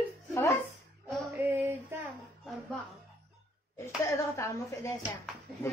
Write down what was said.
خلاص؟ آه بتاع 4. ضغط على الموافق ده ساعة.